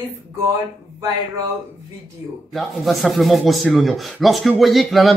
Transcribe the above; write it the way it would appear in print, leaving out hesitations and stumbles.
Gone viral video. Là, on va simplement brosser l'oignon. Lorsque vous voyez que la lame